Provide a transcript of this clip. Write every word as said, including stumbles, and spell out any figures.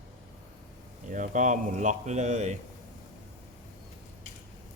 นี่เราก็หมุนล็อกได้เลย